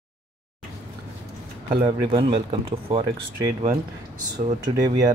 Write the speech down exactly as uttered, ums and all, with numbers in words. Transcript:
Hello everyone, welcome to Forex Trade One. So today we are